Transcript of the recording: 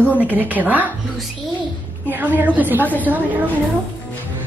¿Dónde crees que va? No sé. Míralo, míralo, que se va, míralo, míralo.